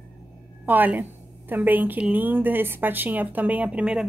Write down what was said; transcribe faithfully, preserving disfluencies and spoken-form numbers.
Olha, também que linda, esse patinho também é a primeira